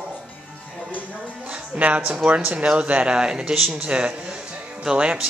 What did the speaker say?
Now it's important to know that in addition to the lamps